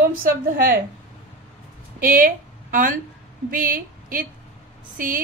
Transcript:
शब्द है। ए अंत, बी इत, सी।